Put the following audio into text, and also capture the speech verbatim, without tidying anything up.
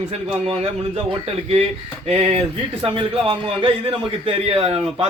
ஃபங்க்ஷனுக்கு வாங்குவாங்க, முடிஞ்சா ஹோட்டலுக்கு, அஹ் வீட்டு சமையலுக்குலாம் வாங்குவாங்க. இது நமக்கு தெரிய.